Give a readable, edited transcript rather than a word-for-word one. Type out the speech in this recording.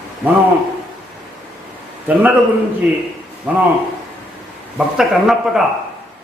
మనం తిన్నడు గురించి మనం భక్త కన్నప్పగా.